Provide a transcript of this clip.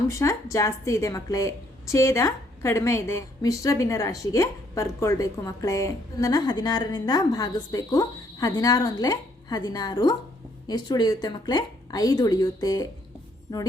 ಅಂಶ ಜಾಸ್ತಿ ಇದೆ ಮಕ್ಕಳೇ, ಛೇದ ಕಡಿಮೆ ಇದೆ. ಮಿಶ್ರ ಭಿನ್ನರಾಶಿಗೆ ಬರ್ಕೊಳ್ಬೇಕು ಮಕ್ಕಳೇ. ಒಂದನ್ನು 16ರಿಂದ ಭಾಗಿಸ್ಬೇಕು. 16 ಒಂದಲೇ 16, ಎಷ್ಟು ಉಳಿಯುತ್ತೆ ಮಕ್ಕಳೇ? 5 ಉಳಿಯುತ್ತೆ ನೋಡಿ.